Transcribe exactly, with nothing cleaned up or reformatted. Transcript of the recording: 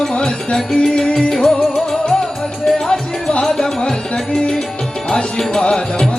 मस्तकी हो, असे आशीर्वाद मस्तकी, आशीर्वाद.